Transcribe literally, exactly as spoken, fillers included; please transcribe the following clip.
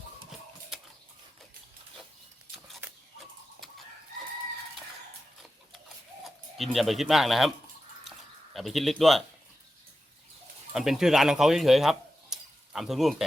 กินอย่าไปคิดมากนะครับ อย่าไปคิดลึกด้วย มันเป็นชื่อร้านของเขาเฉยๆครับ ตามสวนร่วมแต่